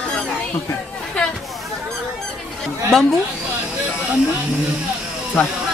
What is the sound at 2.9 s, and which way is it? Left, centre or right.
Speech, centre.